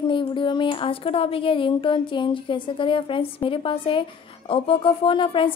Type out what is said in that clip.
नई वीडियो में। आज का टॉपिक है रिंगटोन चेंज कैसे करें। और फ्रेंड्स मेरे पास है ओप्पो का फ़ोन और फ्रेंड्स।